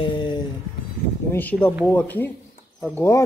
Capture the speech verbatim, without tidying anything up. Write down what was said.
É, uma enchida boa aqui. Agora.